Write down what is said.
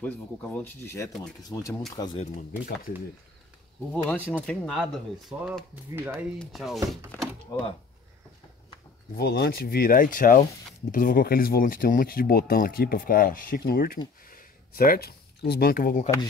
Depois eu vou colocar volante de Jetta, mano, que esse volante é muito caseiro, mano. Vem cá pra vocês verem. O volante não tem nada, velho. Só virar e tchau. Olha lá. O volante, virar e tchau. Depois eu vou colocar aqueles volantes, tem um monte de botão aqui pra ficar chique no último. Certo? Os bancos eu vou colocar de